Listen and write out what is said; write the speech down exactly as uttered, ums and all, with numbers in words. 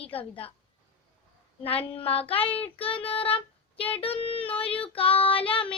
ഈ കവിത. നന്മകൾക്ക് നിറം കെടുന്നൊരു കാലമേ.